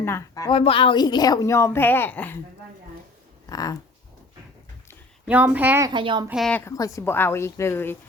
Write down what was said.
นะ โอ้ย บ่เอาอีกแล้ว ยอมแพ้ ยอมแพ้ค่ะ ยอมแพ้ค่ะ ข้อยสิบ่เอาอีกเลย